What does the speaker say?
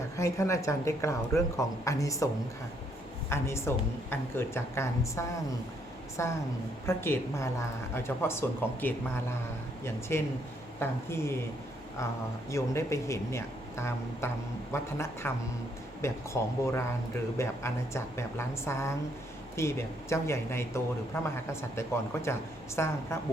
อยากให้ท่านอาจารย์ได้กล่าวเรื่องของอานิสงส์ค่ะ อานิสงส์อันเกิดจากการสร้างพระเกศมาลาเอาเฉพาะส่วนของเกศมาลา อย่างเช่นตามที่ โยมได้ไปเห็นเนี่ยตามวัฒนธรรมแบบของโบราณ หรือแบบอาณาจักรแบบล้านช้าง ที่แบบเจ้าใหญ่นายโตหรือพระมหากษัตริย์แต่ก่อนก็จะสร้างพระ